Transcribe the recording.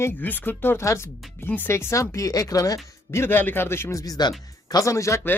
144 Hz 1080p ekranı bir değerli kardeşimiz bizden kazanacak ve